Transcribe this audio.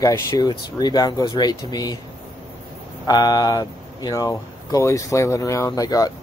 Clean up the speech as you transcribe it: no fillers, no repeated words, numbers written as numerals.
Guy shoots, rebound goes right to me. You know, goalie's flailing around. I got